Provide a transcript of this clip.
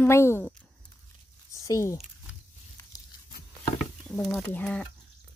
นี่ สี่ เบิ่งหน่อที่ห้า